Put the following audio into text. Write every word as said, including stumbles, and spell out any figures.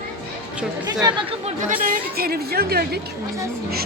Çok güzel. Arkadaşlar bakın, burada da böyle bir televizyon gördük.